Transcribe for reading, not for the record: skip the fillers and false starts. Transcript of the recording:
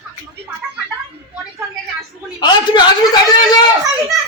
যদি মাথা ঠান্ডা হয়, পরের জন্মে আমি আসবো নি। আরে তুমি আসবে, দাঁড়িয়ে আছো।